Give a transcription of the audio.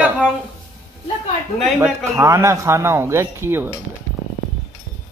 खाऊं? नहीं, मैं खाना खाना हो गया, की हो गया।